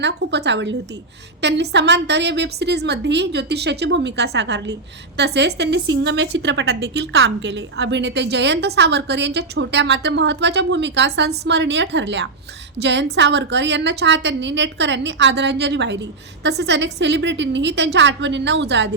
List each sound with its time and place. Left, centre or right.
0.0 s a woman's voice: right